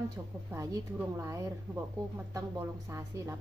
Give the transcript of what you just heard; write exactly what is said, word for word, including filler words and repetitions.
Jaga bayi durung lahir, mbokku meteng wolung sasi lah.